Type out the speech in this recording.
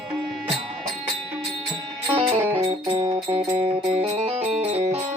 (no speech)